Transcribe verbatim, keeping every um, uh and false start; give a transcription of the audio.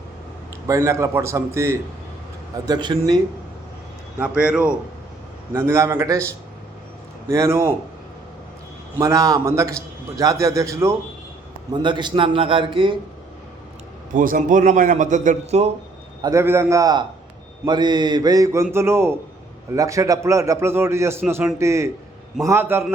బైనాకులపాటు సమితి అధ్యక్షుడిని. నా పేరు నందిగా వెంకటేష్. నేను మన మందకృష్ణ జాతీయ అధ్యక్షులు మందకృష్ణ అన్న గారికి సంపూర్ణమైన మద్దతు తెలుపుతూ, అదేవిధంగా మరి వెయ్యి గొంతులు లక్ష డప్పుల డప్పులతోటి చేస్తున్నటువంటి మహాధర్నా.